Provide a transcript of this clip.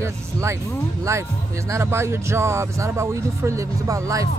It's life. Life. It's not about your job. It's not about what you do for a living. It's about life.